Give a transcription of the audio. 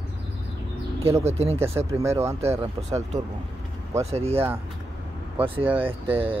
¿Qué es lo que tienen que hacer primero antes de reemplazar el turbo? ¿Cuál sería este?